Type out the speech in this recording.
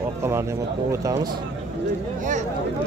Orqalarini ham o'tamiz.